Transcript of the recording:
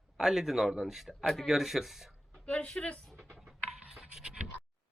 Halledin oradan işte. Hadi görüşürüz. Görüşürüz.